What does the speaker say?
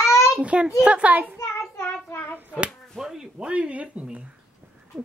You can. Foot five. Why are you hitting me?